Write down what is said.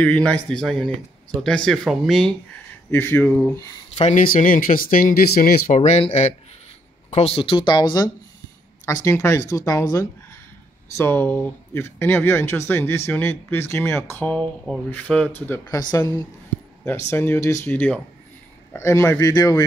Really nice design unit. So that's it from me. If you find this unit interesting, this unit is for rent at close to 2,000. Asking price is 2,000. So if any of you are interested in this unit, please give me a call or refer to the person that sent you this video. I end my video with.